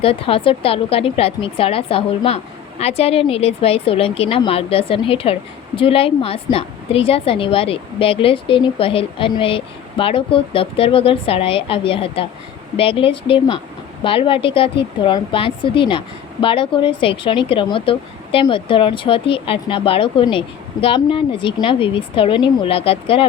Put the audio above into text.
હાંસોટ તાલુકાની પ્રાથમિક શાળા સાહોલમાં આચાર્ય નિલેશભાઈ સોલંકીના માર્ગદર્શન હેઠળ જુલાઈ માસના ત્રીજા શનિવારે બેગલેસ ડેની પહેલ અન્વયે બાળકો દફતર વગર શાળાએ આવ્યા હતા. બેગલેસ ડેમાં બાલવાટિકાથી ધોરણ 5 સુધીના બાળકોને શૈક્ષણિક રમતો તેમજ ધોરણ 6થી 8ના બાળકોને ગામના નજીકના વિવિધ સ્થળોની મુલાકાત કરાવી.